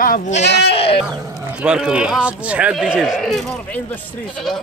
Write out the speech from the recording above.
تبارك الله. شحال ديتي؟ 42 باش شريت.